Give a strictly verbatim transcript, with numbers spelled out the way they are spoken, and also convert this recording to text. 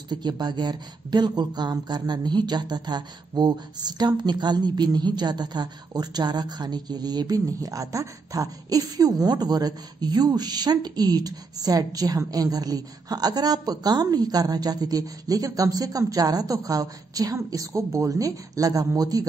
के बगैर बिल्कुल काम करना नहीं चाहता था। वो स्टंप निकालने भी नहीं जाता था और चारा खाने के लिए भी नहीं आता था। If you won't work, you shan't eat, said Cheham angrily. हाँ, अगर आप काम नहीं करना चाहते थे, लेकिन कम से कम चारा तो खाओ, चेहम इसको बोलने लगा। मोती।